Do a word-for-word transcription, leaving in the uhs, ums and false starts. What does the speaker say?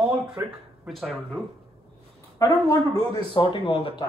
Small trick which I will do. I don't want to do this sorting all the time.